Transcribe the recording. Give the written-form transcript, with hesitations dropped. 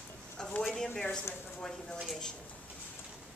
Avoid the embarrassment, avoid humiliation.